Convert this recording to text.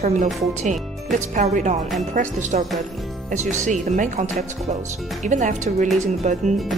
Terminal 14. Let's power it on and press the start button. As you see, the main contacts close. Even after releasing the button, the